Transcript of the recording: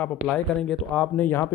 आप अप्लाई करेंगे तो आपने यहाँ पे।